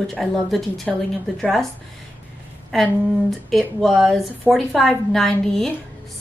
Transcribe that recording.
Which I love the detailing of the dress. And it was $45.90.